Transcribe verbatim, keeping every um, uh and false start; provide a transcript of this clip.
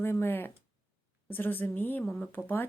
Коли ми зрозуміємо, ми побачимо.